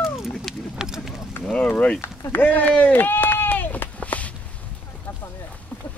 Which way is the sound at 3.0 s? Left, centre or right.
Left.